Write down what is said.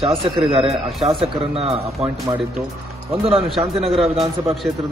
ಶಾಸಕರಿದ್ದಾರೆ, ಆ ಶಾಸಕರನ್ನ ಅಪಾಯಿಂಟ್ ಮಾಡಿತ್ತು. ಒಂದು ನಾನು ಶಾಂತಿನಗರ ವಿಧಾನಸಭಾ ಕ್ಷೇತ್ರದ.